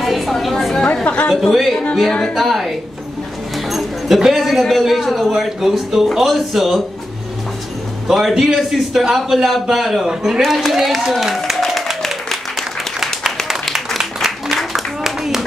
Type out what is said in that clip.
But wait, we have a tie. The Best in Evaluation Award goes to also to our dearest sister, Apple Baro. Congratulations!